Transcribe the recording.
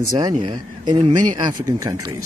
Tanzania and in many African countries.